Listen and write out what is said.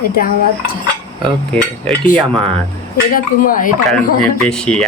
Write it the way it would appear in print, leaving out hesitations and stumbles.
এটা আমার। ওকে, এটি আমার। এটা তোমার, এটা কারণ হ্যাঁ বেশি।